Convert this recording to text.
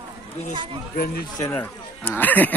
This is Branded channel.